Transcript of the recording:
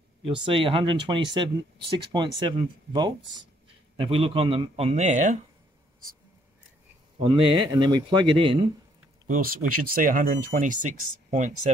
You'll see 127, 6.7 volts. And if we look on there, and then we plug it in, we should see 126.7